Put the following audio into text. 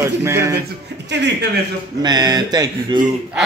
Man. Man, thank you, dude.